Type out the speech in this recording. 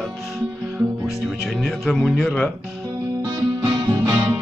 Пусть очень этому не рад.